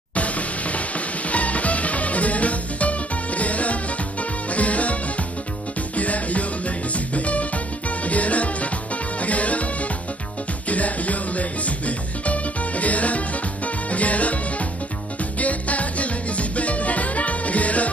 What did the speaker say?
Get up, get up, get up, get out your lazy bed. Get up, get up, get out your lazy bed. Get up, get up, get out your lazy bed. Get up.